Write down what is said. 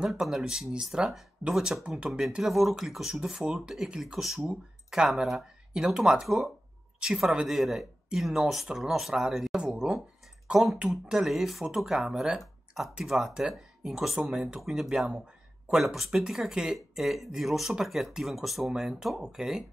Nel pannello di sinistra, dove c'è appunto ambiente di lavoro, clicco su default e clicco su camera. In automatico ci farà vedere la nostra area di lavoro con tutte le fotocamere attivate in questo momento. Quindi abbiamo quella prospettica che è di rosso perché è attiva in questo momento, ok?